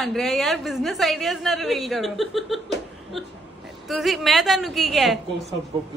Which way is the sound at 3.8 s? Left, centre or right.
Centre.